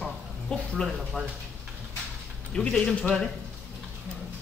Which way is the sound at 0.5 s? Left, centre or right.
Centre.